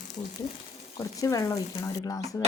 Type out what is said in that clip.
കൂട്ട് കുറച്ച് വെള്ളം ഒഴിക്കണം, ഒരു ഗ്ലാസ്.